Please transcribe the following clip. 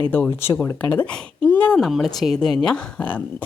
ഇത് ഒഴിച്ച് കൊടുക്കേണ്ടത്. ഇങ്ങനെ നമ്മൾ ചെയ്ത് കഴിഞ്ഞാൽ.